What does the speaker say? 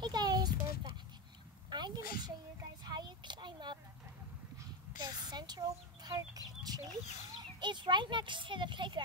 Hey guys, we're back. I'm going to show you guys how you climb up the Central Park tree. It's right next to the playground.